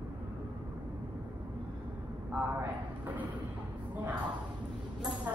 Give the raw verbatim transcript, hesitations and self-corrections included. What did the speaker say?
All right. Now, let's